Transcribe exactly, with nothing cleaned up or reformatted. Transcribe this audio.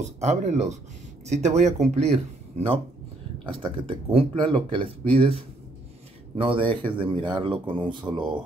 Ábrelos, sí te voy a cumplir. No, hasta que te cumpla lo que les pides, no dejes de mirarlo con un solo ojo.